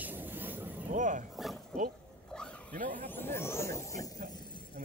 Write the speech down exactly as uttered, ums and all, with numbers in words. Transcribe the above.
Wow. Oh, you know what happened then? Something flicked up.